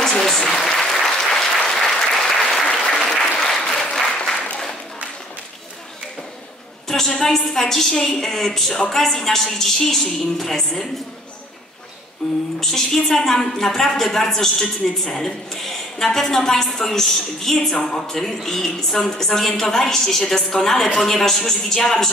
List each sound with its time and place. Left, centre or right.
0.0 s applause: centre
6.9 s a woman's voice: centre
12.2 s a woman's voice: centre